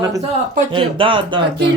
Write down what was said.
Да, поддел. Да. Такі.